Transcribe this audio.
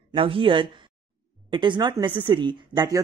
Now here, it is not necessary that your